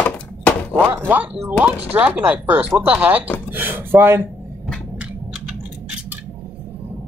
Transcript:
Why launch Dragonite first? What the heck? Fine.